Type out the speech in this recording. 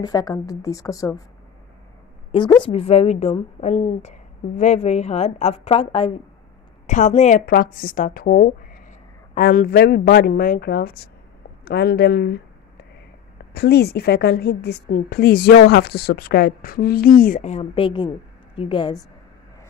If I can do this, because of it's going to be very dumb and very, very hard. I have not yet practiced at all. I am very bad in Minecraft, and please, if I can hit this thing, please, y'all have to subscribe. Please, I am begging you guys.